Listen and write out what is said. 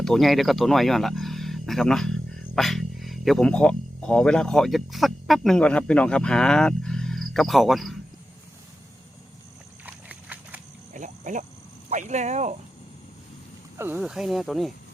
ตัวใหญ่เดี๋ยวก็ตัวน้อยอยู่นั่นละ นะครับเนาะไปเดี๋ยวผมขอเวลาเคาะสักแป๊บหนึ่งก่อนครับพี่น้องครับหา กับเขาวก่อน ไปแล้วไปแล้วไปแล้ว เออใครเนี่ยตัวนี้